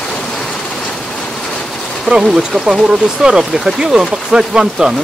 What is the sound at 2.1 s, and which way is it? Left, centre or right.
Speech, right.